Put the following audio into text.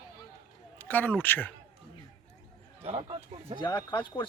কারা লুটছে? যারা কাজ করছে। যারা কাজ করছে।